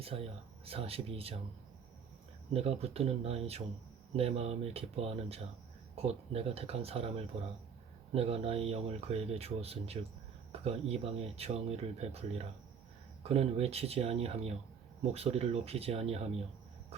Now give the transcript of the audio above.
이사야 42장. 내가 붙드는 나의 종, 내 마음에 기뻐하는 자, 곧 내가 택한 사람을 보라. 내가 나의 영을 그에게 주었은즉 그가 이방에 정의를 베풀리라. 그는 외치지 아니하며 목소리를 높이지 아니하며.